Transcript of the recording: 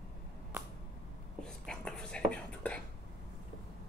J'espère que vous allez bien en tout cas.